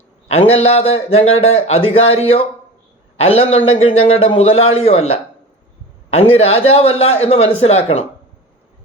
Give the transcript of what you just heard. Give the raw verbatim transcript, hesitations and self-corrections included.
അങ്ങല്ലാതെ ഞങ്ങളുടെ അധികാരിയോ അല്ലെന്നുണ്ടെങ്കിൽ ഞങ്ങളുടെ മുതലാളിയോ അല്ല. അങ്ങ് രാജാവല്ല എന്ന് മനസ്സിലാക്കണം.